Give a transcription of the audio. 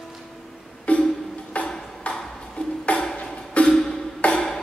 (no speech)